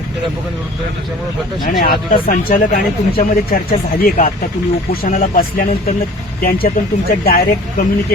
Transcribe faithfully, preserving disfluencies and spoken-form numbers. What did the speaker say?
मुख्याध्यापकांविरुद्ध आहे. त्याच्यामुळे गट शिक्षण नाही नाही आता संचालक आणि तुमच्यामध्ये चर्चा झाली आहे का? आता तुम्ही उपोषणाला बसल्यानंतर त्यांच्यातून तुमच्या डायरेक्ट कम्युनिकेशन.